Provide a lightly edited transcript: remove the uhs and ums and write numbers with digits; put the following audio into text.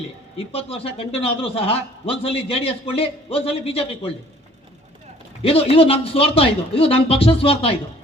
20 ವರ್ಷ ಕಂಟಿನ್ಯೂ ಆದರೂ ಸಹ ಒಂದ್ಸಲಿ JDS ಕೊಳ್ಳಿ, ಒಂದ್ಸಲಿ BJP ಕೊಳ್ಳಿ. ಇದು ನನ್ನ ಸ್ವಾರ್ಥ, ಇದು ನನ್ನ ಪಕ್ಷದ ಸ್ವಾರ್ಥ ಇದು.